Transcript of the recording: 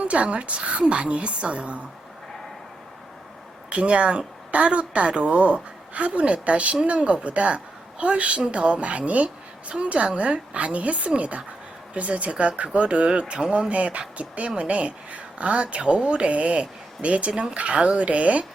성장을 참 많이 했어요. 그냥 따로따로 화분에다 심는 것보다 훨씬 더 많이 성장을 많이 했습니다. 그래서 제가 그거를 경험해 봤기 때문에 아, 겨울에 내지는 가을에.